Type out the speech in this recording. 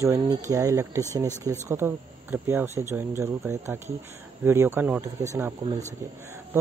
Join नहीं किया है इलेक्ट्रीशियन स्किल्स को, तो कृपया उसे ज्वाइन ज़रूर करें ताकि वीडियो का नोटिफिकेशन आपको मिल सके।